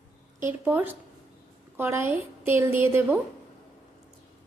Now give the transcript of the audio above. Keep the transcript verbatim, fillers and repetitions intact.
এরপর কড়াইয়ে তেল দিয়ে দেব।